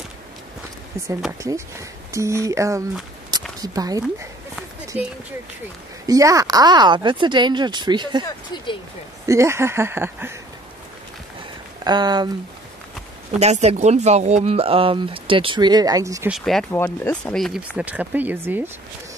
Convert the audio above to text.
Bisschen wackelig. Die beiden. This is the danger tree. Ja, ah, that's a danger tree. It's not too dangerous. Ja. Das ist der Grund, warum der Trail eigentlich gesperrt worden ist. Aber hier gibt es eine Treppe, ihr seht.